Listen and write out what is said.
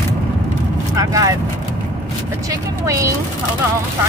I got a chicken wing. Hold on, I'm trying.